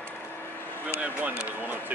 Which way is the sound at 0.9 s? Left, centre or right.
Right.